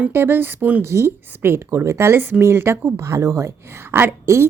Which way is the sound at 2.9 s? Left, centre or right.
Right.